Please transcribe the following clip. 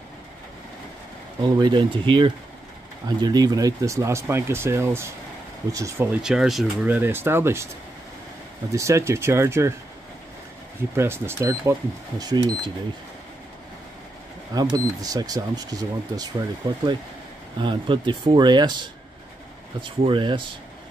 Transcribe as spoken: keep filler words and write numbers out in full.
all the way down to here, and you're leaving out this last bank of cells, which is fully charged as we've already established. And to set your charger, you keep pressing the start button. I'll show you what you do. I'm putting it to six amps because I want this fairly quickly, and put the four S, that's four S.